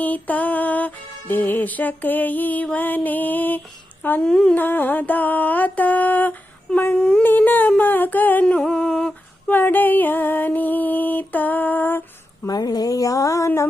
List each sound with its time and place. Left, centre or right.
0.0 s music: left
4.2 s speech: centre
4.5 s music: left
7.2 s humming: left
8.4 s humming: centre
9.5 s music: left
12.5 s a sound: left